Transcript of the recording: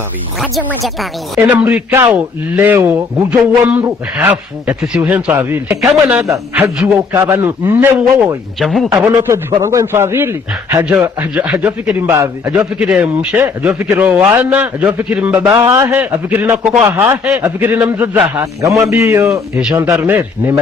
Radio Mwadja Paris. Ena mndru ikao leo ngudjo uwa mndru hafu, yatsisi uhentswa pvili. Eka mwanadamu hadjuwa uka pvanu ne uwa woyi, ndjavu, apvo no todziwa pvangu hentswa pvili. Hadjo fikiri mbapvi, hadjo fikiri mshe, hadjo fikiri wana, hadjo fikiri mbaba hahe, hafikiri na koko hahe, hafikiri na mdzadze hahe. Ngamwambiyo, e gendarmerie, ne